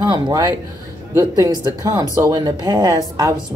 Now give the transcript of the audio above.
Come, right? Good things to come. So in the past, I was